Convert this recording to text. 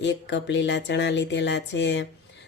1 cup લીલા ચણા લીધેલા છે.